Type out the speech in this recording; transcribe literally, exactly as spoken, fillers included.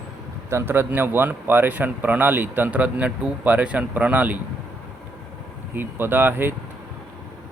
तंत्रज्ञ वन पारेषण प्रणाली, तंत्रज्ञ टू पारेषण प्रणाली ही पदं आहेत.